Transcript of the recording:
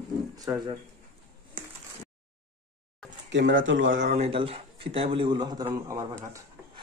Charger. কেমেৰাটো লোৱাৰ কাৰণে এডাল ফিটাই বুলি ক'লো সাধাৰণ আমাৰ ভাষাত।